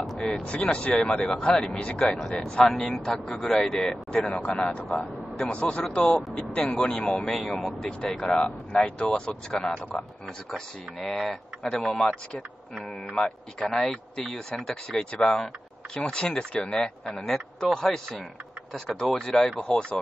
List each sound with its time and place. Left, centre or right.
0.7 s a man's voice: left
2.6 s speech: centre
2.9 s a man's voice: centre
4.9 s a man's voice: centre
7.2 s a man's voice: centre
10.5 s speech: centre
13.1 s speech: centre